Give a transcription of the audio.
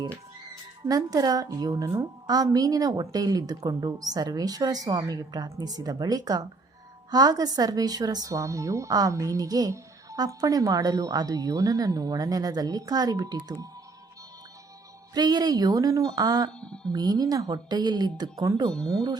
ನಂತರ ಯೋನನು ಆ ಮೀನಿನ ಹೊಟ್ಟೆಯಲ್ಲಿದ್ದುಕೊಂಡು ಸರ್ವೇಶ್ವರ ಸ್ವಾಮಿಗೆ ಪ್ರಾರ್ಥಿಸಿದ ಬಳಿಕ, ಆಗ ಸರ್ವೇಶ್ವರ ಸ್ವಾಮಿಯು ಆ ಮೀನಿಗೆ ಅಪ್ಪಣೆ ಮಾಡಲು ಅದು ಯೋನನನ್ನು ಒಣನೆಲದಲ್ಲಿ ಕಾರಿಬಿಟ್ಟಿತು. ಪ್ರಿಯರೇ, ಯೋನನು ಆ ಮೀನಿನ ಹೊಟ್ಟೆಯಲ್ಲಿದ್ದುಕೊಂಡು 3.